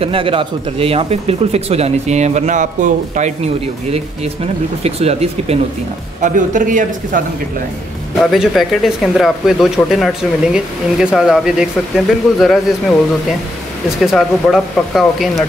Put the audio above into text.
करना है अगर आपसे उतर जाए, यहाँ पे बिल्कुल फिक्स हो जानी चाहिए, वरना आपको टाइट नहीं हो रही होगी। ये इसमें ना बिल्कुल फिक्स हो जाती है, इसकी पिन होती है। अब ये उतर गई है, अब इसके साथ हम किट लगाएंगे। अब ये जो पैकेट है इसके अंदर आपको ये दो छोटे नट्स जो मिलेंगे, इनके साथ आप ये देख सकते हैं बिल्कुल ज़रा से इसमें होल्स होते हैं, इसके साथ वो बड़ा पक्का होके नट।